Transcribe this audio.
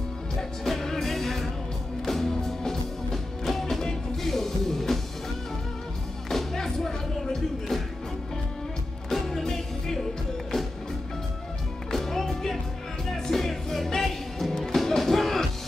Let you down and out. Gonna make you feel good. That's what I want to do tonight. Gonna make you feel good. Oh, get down, let's hear it for Nate the Punk.